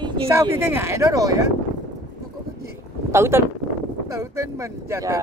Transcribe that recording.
Sau khi cái ngại đó rồi á, tôi có cái gì? Tự tin. Tự tin mình và tự.